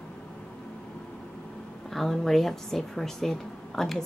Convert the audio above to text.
Alan, what do you have to say for Sid on his